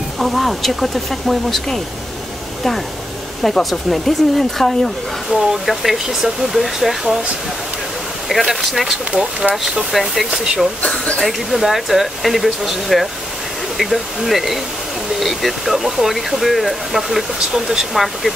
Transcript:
Oh wauw, check wat een vet mooie moskee. Daar. Lijkt wel alsof ik naar Disneyland ga, joh. Wow, ik dacht eventjes dat mijn bus weg was. Ik had even snacks gekocht, we waren gestopt bij een tankstation. En ik liep naar buiten en die bus was dus weg. Ik dacht, nee, nee, dit kan me gewoon niet gebeuren. Maar gelukkig stond er zeg maar een